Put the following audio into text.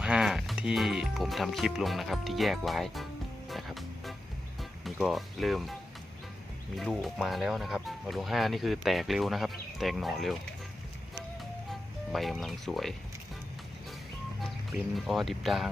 5ที่ผมทำคลิปลงนะครับที่แยกไว้ นะครับ นี่ก็เริ่ม มีลูกออกมาแล้วนะครับอโลห้านี่คือแตกเร็วนะครับ แตกหน่อเร็ว ใบกำลังสวย เป็นออดิบด่าง